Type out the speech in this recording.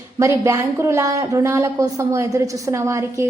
మరి బ్యాంకు రుణాల కోసము ఎదురు చూస్తున్న వారికి.